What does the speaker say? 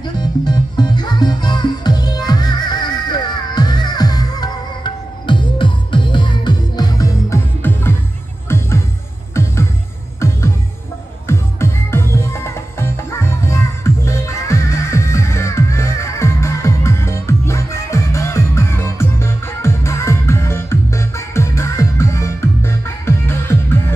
(no speech)